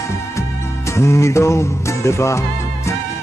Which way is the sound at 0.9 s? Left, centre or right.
Left.